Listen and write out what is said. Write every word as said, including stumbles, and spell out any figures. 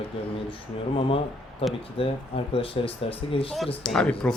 Görmeyi düşünüyorum ama tabii ki de arkadaşlar isterse geliştiririz Abi kendimizi.